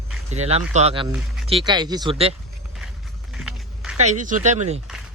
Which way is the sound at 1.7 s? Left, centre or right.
Centre.